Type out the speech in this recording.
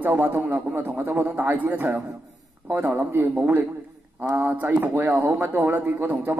周伯通啦，咁啊同阿周伯通大戰一場。開頭諗住武力啊制服佢又好，乜都好啦，結果同周。